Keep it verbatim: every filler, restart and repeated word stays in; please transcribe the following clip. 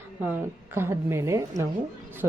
ಕಾದ್ಮೇಲೆ ನಾವು.